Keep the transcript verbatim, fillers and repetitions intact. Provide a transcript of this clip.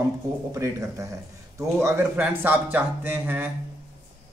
Pump को operate करता है। तो अगर फ्रेंड्स आप चाहते हैं।